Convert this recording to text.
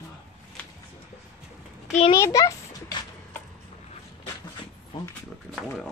Do you need this? Funky looking oil.